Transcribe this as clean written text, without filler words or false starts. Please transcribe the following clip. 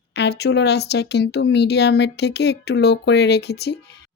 আর চুলোর আঁচটা কিন্তু মিডিয়ামের থেকে একটু লো করে রেখেছি।